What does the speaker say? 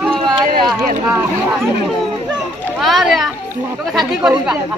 ଆରେ, ତୋକେ ସାଥୀ କରିଯିବା।